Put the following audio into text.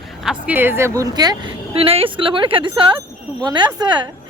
আজকে এই যে বোনকে, তুই না স্কুলে পরীক্ষা দিছ, মনে আছে?